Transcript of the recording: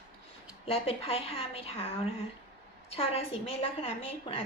และเป็นไพ่ห้าไม้เท้านะคะ ชาวราศีเมษลัคนาเมษคุณอาจ